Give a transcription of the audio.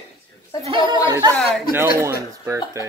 Let's go watch It's no one's birthday.